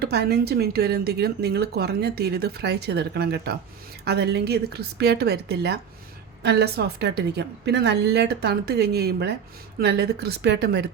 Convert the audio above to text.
15 minute വരെ എന്തെങ്കിലും നിങ്ങൾ കുറഞ്ഞ തീയിൽ ഇത് ഫ്രൈ ചെയ്തെടുക്കണം കേട്ടോ. അതല്ലെങ്കിൽ ഇത് ക്രിസ്പിയായിട്ട് വരത്തില്ല, നല്ല സോഫ്റ്റായിട്ടിരിക്കും. പിന്നെ നല്ലതായിട്ട് തണുത്ത് കഴിഞ്ഞ് കഴിയുമ്പോഴേ നല്ലത് ക്രിസ്പിയായിട്ടും.